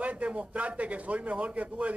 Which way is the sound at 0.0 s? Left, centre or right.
Right.